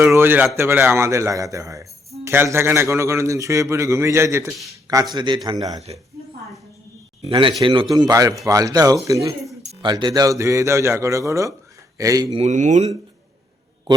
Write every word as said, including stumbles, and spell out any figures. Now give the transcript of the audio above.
রোজ রাত্রেবেলায় আমাদের লাগাতে হয়, খেয়াল থাকে না, কোনো কোনো দিন শুয়ে পড়ে ঘুমিয়ে যায়, যেটা কাঁচটা দিয়ে ঠান্ডা আসে। না না, সে নতুন পাল্টা হোক, কিন্তু পাল্টে দাও, ধুয়ে দাও, যা করে করো। এই মুনমুন।